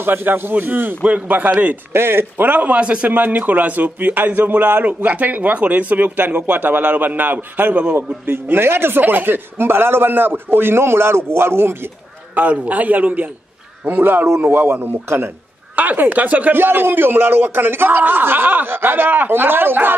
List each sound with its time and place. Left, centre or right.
0.0 s speech: right
1.9 s speech: right
2.4 s a man's voice: right
3.2 s speech: right
12.4 s speech: right
15.7 s speech: right